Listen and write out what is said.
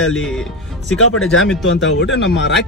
ಅಲ್ಲಿ ಸಿಕ್ಕಾಪಟ್ಟೆ ಜಾಮ್ ಇತ್ತು ಅಂತ ಹೇಳ್ಬಿಟ್ಟು ನಮ್ಮ ರಾಕಿ.